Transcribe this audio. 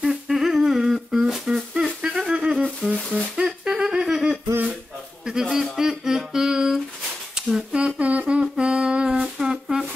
Questa tutta la via.